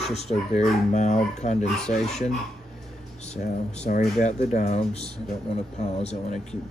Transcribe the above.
Just a very mild condensation. So sorry about the dogs. I don't want to pause. I want to keep